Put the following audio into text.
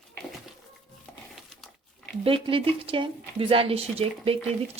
Bekledikçe güzelleşecek, bekledikçe.